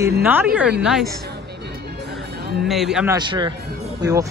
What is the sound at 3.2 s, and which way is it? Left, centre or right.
Speech, centre.